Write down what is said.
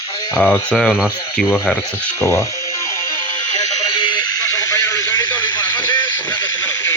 А це у нас в кілогерцах шкала. Ya está por aquí nuestro compañero Luis Benito. Luis, buenas noches. Buenas noches, Manu.